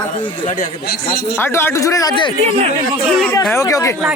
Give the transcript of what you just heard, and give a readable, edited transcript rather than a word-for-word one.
আর একটু জোরে রাখ দে। হ্যাঁ, ওকে ওকে।